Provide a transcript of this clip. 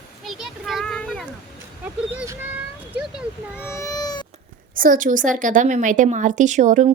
Milky, ఎక్కడికి వెళ్తున్నాం? ఎక్కడికి వెళ్తున్నాం? జూకి వెళ్తున్నాం. సో చూసారు కదా, మేమైతే మారుతి షోరూమ్.